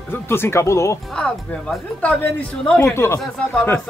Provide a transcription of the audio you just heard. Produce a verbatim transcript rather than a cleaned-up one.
Tu se encabulou? Ah, meu, mas não tá vendo isso não, gente? Essa balança.